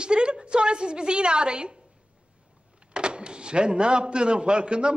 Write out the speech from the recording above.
Sonra siz bizi yine arayın. Sen ne yaptığının farkında.